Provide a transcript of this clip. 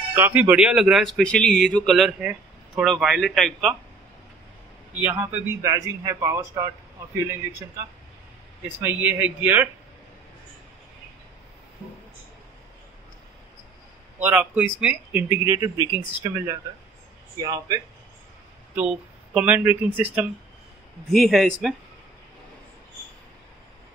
काफ़ी बढ़िया लग रहा है, स्पेशली ये जो कलर है थोड़ा वायलेट टाइप का। यहाँ पे भी बैजिंग है पावर स्टार्ट और फ्यूल इंजेक्शन का। इसमें ये है गियर और आपको इसमें integrated braking system मिल जाता है यहाँ पे, तो command braking system भी है इसमें।